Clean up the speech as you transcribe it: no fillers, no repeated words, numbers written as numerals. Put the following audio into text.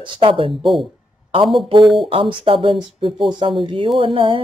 Stubborn, bull. I'm a bull. I'm stubborn before some of you. Oh, no,